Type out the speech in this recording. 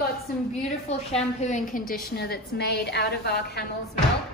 Got some beautiful shampoo and conditioner that's made out of our camel's milk.